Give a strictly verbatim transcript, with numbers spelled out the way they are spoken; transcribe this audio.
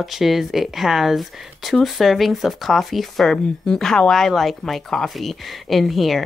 It has two servings of coffee for how I like my coffee in here.